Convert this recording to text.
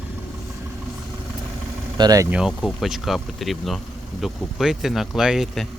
Переднього ковпачка потрібно докупити, наклеїти.